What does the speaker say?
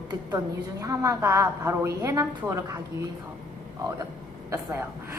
못했던 이유 중에 하나가 바로 이 해남 투어를 가기 위해서 였어요.